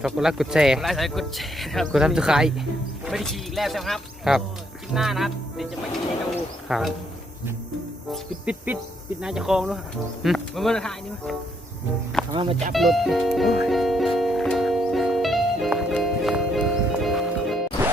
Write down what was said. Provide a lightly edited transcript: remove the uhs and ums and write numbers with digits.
ฝากกดไลค์กดแชร์ กดไลค์กดแชร์นะครับ กด subscribe ไม่ได้ขี่อีกแล้วใช่ไหมครับ ครับ คลิปหน้านะครับเดี๋ยวจะมาขี่ให้ดู ครับ ปิดปิดปิดปิดหน้าเจะคลองด้วย อืม มาถ่ายนี่มาเอามาจับรถ